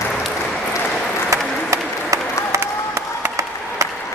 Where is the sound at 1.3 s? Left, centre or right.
Right.